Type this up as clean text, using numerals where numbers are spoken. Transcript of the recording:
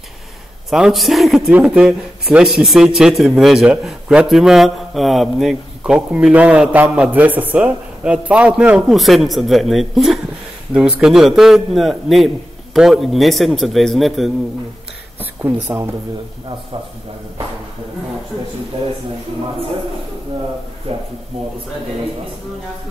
Само че сега като имате /64 мрежа, която има не, колко милиона там адреса са, това отнема около седмица-две. Не, да го сканирате, не седмица-две, извинете, секунда само да видя. Аз това ще го бях записал на телефона, че беше интересна информация, която мога да се Добре, не е изписано някакъв.